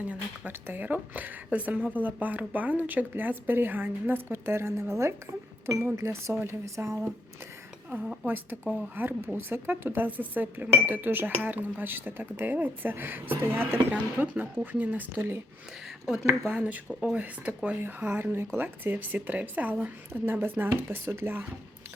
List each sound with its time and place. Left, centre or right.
0.1 s speech: right
8.0 s a woman's voice: centre
8.3 s speech: right
16.5 s speech: right
17.7 s speech: right
20.2 s speech: right